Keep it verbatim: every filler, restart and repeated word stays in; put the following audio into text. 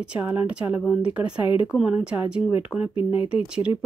చాలా అంటే చాలా బాగుంది. ఇక్కడ సైడ్కు మనం ఛార్జింగ్ పెట్టుకునే పిన్ అయితే ఇచ్చిర్రు.